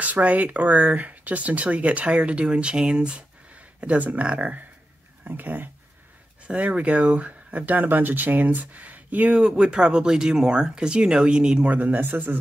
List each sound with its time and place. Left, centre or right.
0.0 s speech: right